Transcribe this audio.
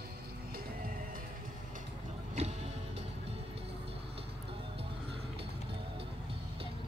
(no speech)